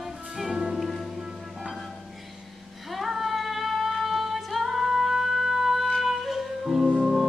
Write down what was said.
King. How